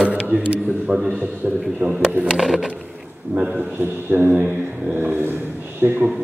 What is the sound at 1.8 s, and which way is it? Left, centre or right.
Speech, right.